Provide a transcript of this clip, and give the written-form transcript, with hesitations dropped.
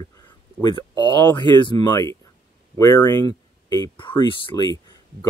with all his might, wearing a priestly garment.